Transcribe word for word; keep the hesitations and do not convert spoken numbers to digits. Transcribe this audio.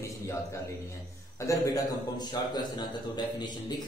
याद कर लेनी है। अगर बेटा compound short question आता है तो डेफिनेशन लिख।